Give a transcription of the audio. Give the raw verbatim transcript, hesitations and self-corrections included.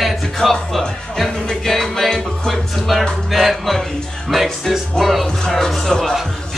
Had to cuff her. Young in the game, man, but quick to learn that money makes this world turn. So I.